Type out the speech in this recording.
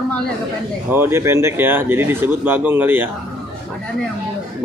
Normalnya agak pendek. Oh, dia pendek ya. Jadi disebut bagong kali ya. Badannya yang bulat.